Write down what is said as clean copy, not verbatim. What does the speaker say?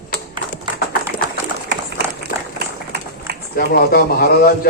त्यामुळे आता महाराजांच्या.